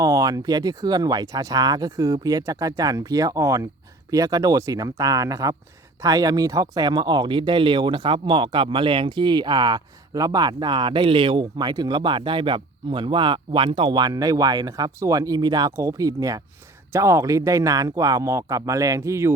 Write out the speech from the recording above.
อ่อนเพลี้ยที่เคลื่อนไหวช้าๆ ก็คือเพลี้ยจักจั่นเพลี้ยอ่อน เพลี้ยกระโดดสีน้ำตาลนะครับ ไทอะมีท็อกแซมมาออกฤทธิ์ได้เร็วนะครับ เหมาะกับแมลงที่ ระบาดได้เร็ว หมายถึงระบาดได้แบบเหมือนว่าวันต่อวันได้ไวนะครับ ส่วนอิมิดาโคลพริดเนี่ย จะออกฤทธิ์ได้นานกว่าเหมาะกับแมลงที่อยู่